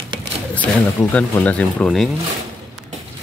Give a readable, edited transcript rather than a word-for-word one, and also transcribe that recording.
Saya lakukan fondasi pruning.